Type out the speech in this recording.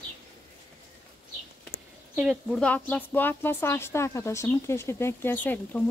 Evet, burada atlas, bu atlası açtı arkadaşımın. Keşke denk gelseydim.